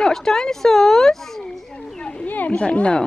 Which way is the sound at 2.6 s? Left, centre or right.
Left.